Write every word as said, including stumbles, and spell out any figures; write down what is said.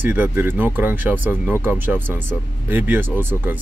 See that there is no crankshaft sensor, no camshaft sensor. A B S also can.